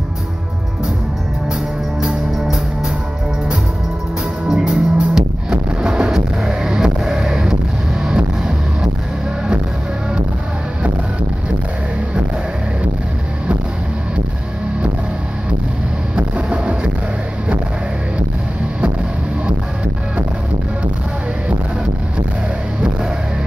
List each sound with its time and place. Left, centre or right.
2.0 s music: centre
4.5 s music: centre
16.2 s vehicle: centre